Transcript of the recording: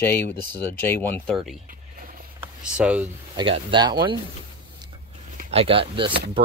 This is a J130. So I got that one. I got this.